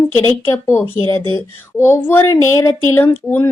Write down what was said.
கிடைக்கப் போகிறது. ஒவ்வொரு நேரத்திலும் உன்